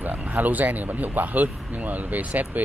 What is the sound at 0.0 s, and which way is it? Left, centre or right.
Speech, right.